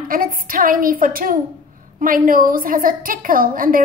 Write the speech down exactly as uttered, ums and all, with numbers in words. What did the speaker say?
and it's tiny for two. My nose has a tickle and there.